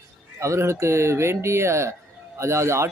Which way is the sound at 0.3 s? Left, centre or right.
Right.